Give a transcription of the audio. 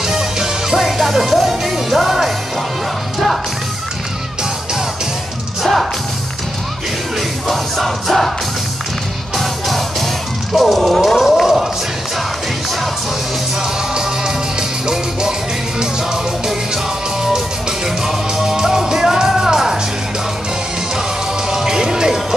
最大的声音来，上，上，引领风骚，上，哦，动起来！引领。